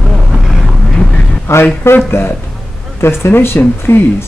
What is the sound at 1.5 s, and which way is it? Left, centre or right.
A man's voice, left.